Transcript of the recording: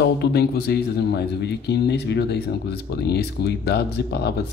Pessoal, tudo bem com vocês? Fazendo mais um vídeo aqui. Nesse vídeo eu estou ensinando que vocês podem excluir dados e palavras.